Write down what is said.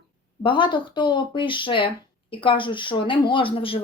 Багато хто пише і кажуть, що не можна вживати.